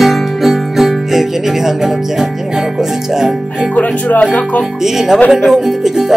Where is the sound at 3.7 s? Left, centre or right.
Left.